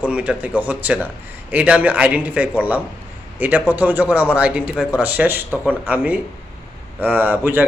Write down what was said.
কোন মিটার থেকে হচ্ছে না, এটা আমি আইডেন্টিফাই করলাম। এটা প্রথমে যখন আমার আইডেন্টিফাই করা শেষ, তখন আমি বুঝা।